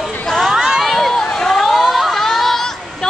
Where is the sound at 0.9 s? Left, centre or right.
Centre.